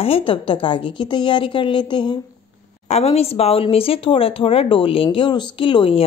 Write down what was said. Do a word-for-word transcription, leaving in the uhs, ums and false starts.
है, तब तक आगे की तैयारी कर लेते हैं। अब हम इस बाउल में से थोड़ा थोड़ा डो लेंगे और उसकी लोइयाँ।